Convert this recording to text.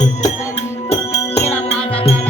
இளமாதர்கள.